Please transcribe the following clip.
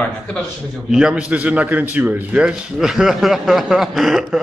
Chyba że się będzie Ja myślę, że nakręciłeś, wiesz?